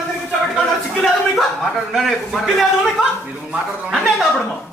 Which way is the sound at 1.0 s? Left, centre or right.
Centre.